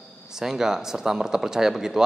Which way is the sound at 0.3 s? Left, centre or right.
Centre.